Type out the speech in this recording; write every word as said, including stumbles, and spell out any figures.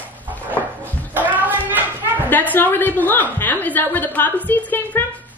They're all in that cabinet. That's not where they belong, Ham. Is that where the poppy seeds came from?